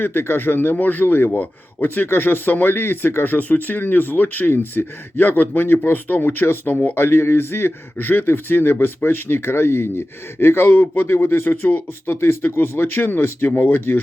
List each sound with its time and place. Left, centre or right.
0.0 s speech: left
13.6 s speech: left